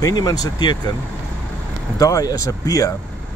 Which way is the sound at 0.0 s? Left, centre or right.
Left.